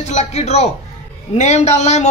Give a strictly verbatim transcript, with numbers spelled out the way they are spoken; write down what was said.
Lucky draw name डालना है।